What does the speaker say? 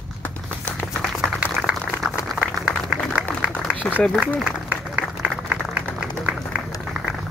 شوف صاحب وګوره.